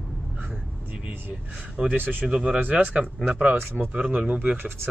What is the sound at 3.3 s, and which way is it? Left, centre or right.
Speech, right.